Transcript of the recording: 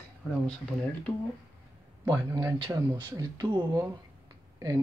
Ahora vamos a poner el tubo. Bueno, enganchamos el tubo en